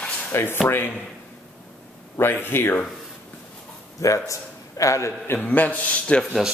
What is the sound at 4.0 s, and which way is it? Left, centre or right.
A man's voice, left.